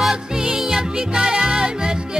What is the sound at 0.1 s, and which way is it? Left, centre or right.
Music, centre.